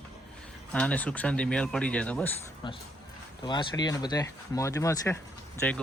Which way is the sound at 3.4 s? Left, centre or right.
Centre.